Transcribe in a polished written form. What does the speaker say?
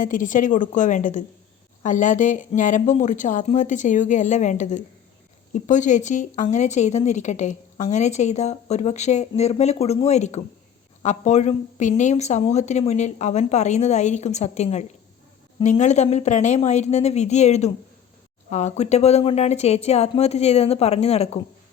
തിരിച്ചടി കൊടുക്കുക വേണ്ടത്. അല്ലാതെ ഞരമ്പ് മുറിച്ച് ആത്മഹത്യ ചെയ്യുകയല്ല വേണ്ടത്. ഇപ്പോൾ ചേച്ചി അങ്ങനെ ചെയ്തെന്നിരിക്കട്ടെ, അങ്ങനെ ചെയ്താൽ ഒരുപക്ഷെ നിർമ്മല കുടുങ്ങുമായിരിക്കും. അപ്പോഴും പിന്നെയും സമൂഹത്തിന് മുന്നിൽ അവൻ പറയുന്നതായിരിക്കും സത്യങ്ങൾ. നിങ്ങൾ തമ്മിൽ പ്രണയമായിരുന്നെന്ന് വിധി എഴുതും. ആ കുറ്റബോധം കൊണ്ടാണ് ചേച്ചി ആത്മഹത്യ ചെയ്തതെന്ന് പറഞ്ഞു നടക്കും.